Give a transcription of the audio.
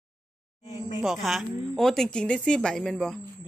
บอกค่ะ โอ้จริงๆได้4ใบแม่นบ่